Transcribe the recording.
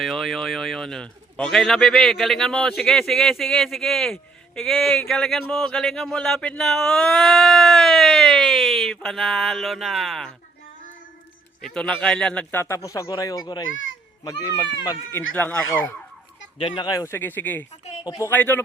Yo, yo, yo, yo na. Okay na, bebe. Galingan mo. Sige, sige, sige, sige. Sige, galingan mo, galingan mo. Lapit na. Oy! Panalo na. Ito na kailan nagtatapos sa guray, o guray. Mag-end lang ako. Diyan na kayo. Sige, sige. Upo kayo doon.